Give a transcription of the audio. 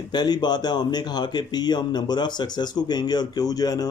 पहली बात है, हमने कहा कि P हम number of success को कहेंगे और Q जो है ना।